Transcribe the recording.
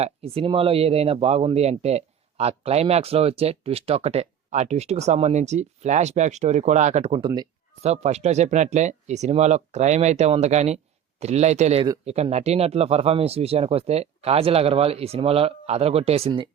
ఈ సినిమాలో ఏదైనా బాగుంది అంటే ఆ క్లైమాక్స్లో వచ్చే ట్విస్ట్ ఒక్కటే. ఆ ట్విస్ట్కు సంబంధించి flash back story కూడా ఆకట్టుకుంటుంది. సో ఫస్ట్లో చెప్పినట్లే ఈ సినిమాలో క్రైమ్ అయితే ఉంది కానీ థ్రిల్ అయితే లేదు. ఇక నటీనటుల పర్ఫార్మెన్స్ విషయానికి వస్తే కాజల్ అగర్వాల్ ఈ సినిమాలో అదరగొట్టేసింది.